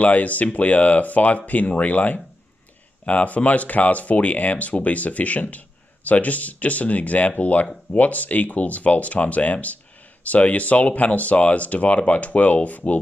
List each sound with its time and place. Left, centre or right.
0.0 s speech: left